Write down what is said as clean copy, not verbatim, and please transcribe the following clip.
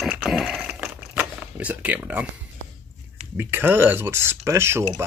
Let me set the camera down. Because what's special about